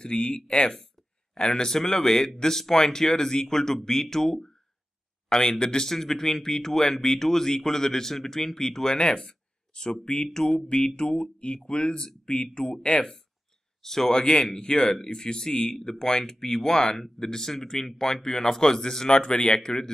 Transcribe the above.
3F. And in a similar way, this point here is equal to B2. I mean, the distance between P2 and B2 is equal to the distance between P2 and F. So P2 B2 equals P2F. So again, here, if you see the point P1, the distance between point P1, of course, this is not very accurate.